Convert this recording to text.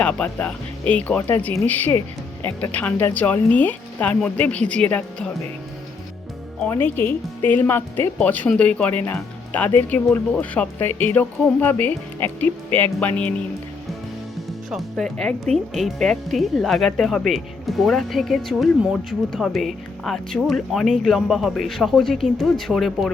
চা পাতা। এই কটা জিনিসে একটা ঠান্ডা জল নিয়ে তার মধ্যে ভিজিয়ে রাখতে হবে। অনেকেই তেল মাখতে পছন্দই করে না, তাদেরকে বলবো সপ্তাহে এরকমভাবে একটি প্যাক বানিয়ে নিন। সপ্তাহে একদিন এই প্যাকটি লাগাতে হবে, গোড়া থেকে চুল মজবুত হবে আর চুল অনেক লম্বা হবে, সহজে কিন্তু ঝরে পড়বে।